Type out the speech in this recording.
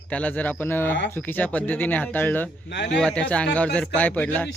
त्याला जर आपण चुकीच्या पद्धतीने हाताळलं किंवा त्याच्या अंगावर जर पाय पडला.